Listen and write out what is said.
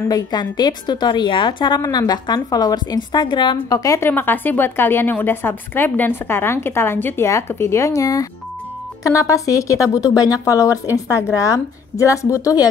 Bagikan tips tutorial cara menambahkan followers Instagram. Oke, terima kasih buat kalian yang udah subscribe dan sekarang kita lanjut ya ke videonya. Kenapa sih kita butuh banyak followers Instagram? Jelas butuh ya.